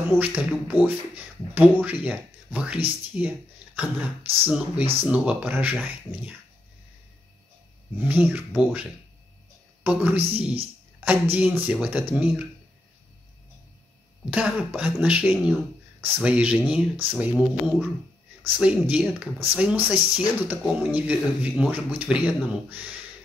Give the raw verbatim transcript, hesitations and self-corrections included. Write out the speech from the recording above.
Потому что любовь Божья во Христе, она снова и снова поражает меня. Мир Божий. Погрузись, оденься в этот мир. Да, по отношению к своей жене, к своему мужу, к своим деткам, к своему соседу такому, может быть, вредному.